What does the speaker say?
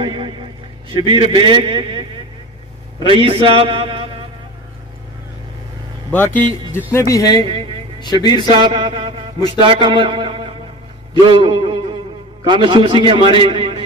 Shabir bag, rice साहब, बाकी जितने भी हैं, शबीर साहब, मुश्ताक अहमद जो कॉन्स्टिट्यूंसी के हमारे।